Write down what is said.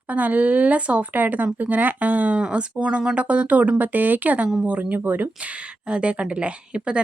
അപ്പോൾ നല്ല സോഫ്റ്റായിട്ട് നമുക്കിങ്ങനെ സ്പൂണും കൊണ്ടൊക്കെ ഒന്ന് തൊടുമ്പോഴത്തേക്ക് അതങ്ങ് മുറിഞ്ഞു പോരും. അതേ കണ്ടില്ലേ, ഇപ്പോൾ.